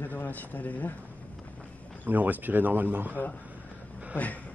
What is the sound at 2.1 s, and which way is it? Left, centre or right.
Speech, right.